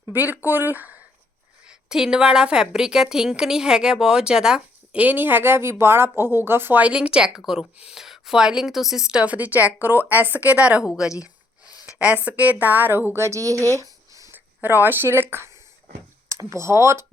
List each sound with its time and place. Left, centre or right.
0.1 s a woman's voice: right
1.6 s a woman's voice: centre
11.9 s a woman's voice: centre
13.2 s speech: right
14.1 s a sound: right
14.3 s speech: right